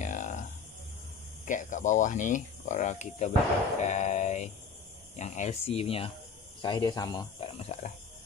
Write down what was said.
Ya. Cap kat bawah ni, korang kita boleh pakai yang LC punya. Saiz dia sama, tak ada masalah.